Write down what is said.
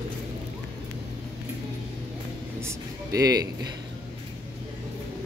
It's big.